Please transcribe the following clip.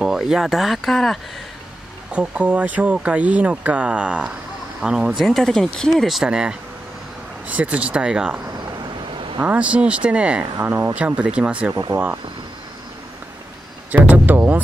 いや、だからここは評価いいのか。全体的に綺麗でしたね、施設自体が。安心してね、キャンプできますよ、ここは。じゃあちょっと温